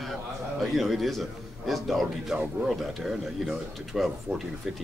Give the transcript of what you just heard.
You know, it's dog eat dog world out there, and you know, at 12, 14, or 15.